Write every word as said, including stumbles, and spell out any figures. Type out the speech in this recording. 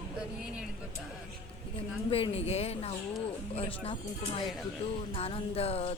ಈಗ ನಿಂಬೆಹಣ್ಣಿಗೆ ನಾವು ಅರಿಶಿನ ಕುಂಕುಮ ಇಟ್ಬಿಟ್ಟು ನಾನೊಂದು.